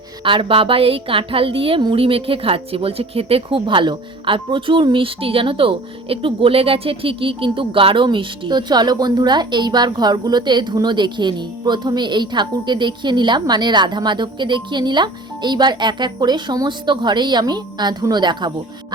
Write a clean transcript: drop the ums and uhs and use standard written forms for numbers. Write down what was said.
আর বাবা এই কাঁঠাল দিয়ে মুড়ি মেখে খাচ্ছে, বলছে খেতে খুব ভালো আর প্রচুর মিষ্টি, জানো তো, একটু গলে গেছে ঠিকই কিন্তু গাঢ় মিষ্টি। তো চলো বন্ধুরা, এইবার ঘরগুলোতে ধুনো দেখিয়ে নিই। প্রথমে এই ঠাকুরকে দেখিয়ে নিলাম, মানে রাধা মাধবকে দেখিয়ে নিলাম। এইবার এক এক করে সমস্ত ঘরেই আমি ধুনো দেখাবো।